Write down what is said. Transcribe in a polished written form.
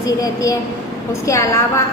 रहती है। उसके अलावा।